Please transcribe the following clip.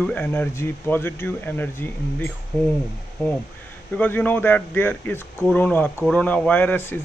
Energy, positive energy in the home, because you know that there is coronavirus is.